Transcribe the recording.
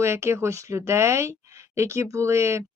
Якихось людей, які були.